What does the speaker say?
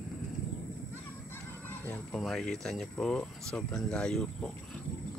Ayan po, makikita niyo po, sobrang layo po.